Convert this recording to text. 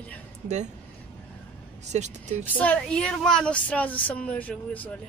Да? Все, что ты учил? И Ерману сразу со мной же вызвали.